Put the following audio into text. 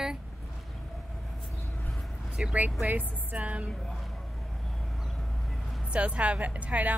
Your breakaway system. It does have tie down.